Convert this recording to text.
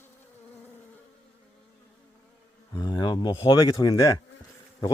뭐 호배기 통인데.